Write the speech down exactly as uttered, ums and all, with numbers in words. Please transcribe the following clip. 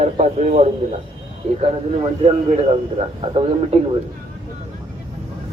चार पाच वेळी वाढून दिला. एकाने तुम्ही मंत्री आणून भेट घालून दिला. आता उद्या मिटिंग होईल.